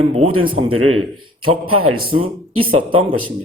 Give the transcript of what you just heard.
모든 성들을 격파할 수 있었던 것입니다.